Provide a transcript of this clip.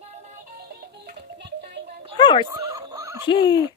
Horse. Yeah.